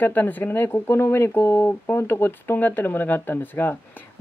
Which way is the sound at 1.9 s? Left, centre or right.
Left.